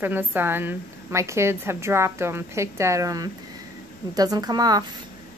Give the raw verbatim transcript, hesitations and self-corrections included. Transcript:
From the sun. My kids have dropped them, picked at them. It doesn't come off.